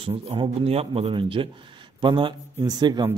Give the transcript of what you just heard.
Ama bunu yapmadan önce bana Instagram'da